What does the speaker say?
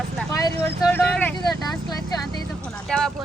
पायरीवर चढलो आम्ही तिथं डान्स क्लासच्या आणि त्याचा फोन आला. तेव्हा.